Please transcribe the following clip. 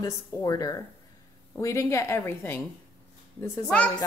This order. We didn't get everything. This is all we got.